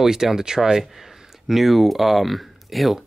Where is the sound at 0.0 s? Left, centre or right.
Centre.